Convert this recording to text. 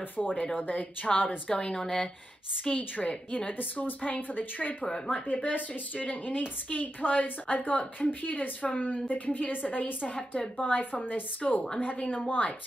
afford it, or the child is going on a ski trip. You know, the school's paying for the trip, or it might be a bursary student, you need ski clothes. I've got computers from the computers that they used to have to buy from their school. I'm having them wiped.